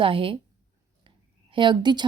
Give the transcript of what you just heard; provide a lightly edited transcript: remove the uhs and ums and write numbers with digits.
आहे. हे अगदी छान.